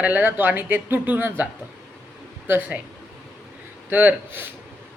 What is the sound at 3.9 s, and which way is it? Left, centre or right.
Speech, right.